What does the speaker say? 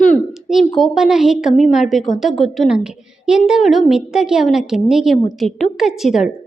ನಿಮ್ಮ ಕೋಪನ ಹೇಗೆ ಕಮ್ಮಿ ಮಾಡಬೇಕು ಅಂತ ಗೊತ್ತು ನನಗೆ ಎಂದವಳು ಮೆತ್ತಗೆ ಅವನ ಕೆನ್ನೆಗೆ ಮುತ್ತಿಟ್ಟು ಕಚ್ಚಿದಳು.